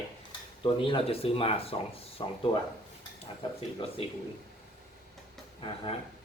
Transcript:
ตัวนี้เราจะซื้อมา2ตัว3 4รถ4หุ่น อ่าฮะ